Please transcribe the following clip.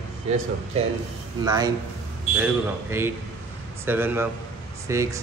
Yes ma'am. 10, 9, very good ma'am. 8, 7 ma'am, 6.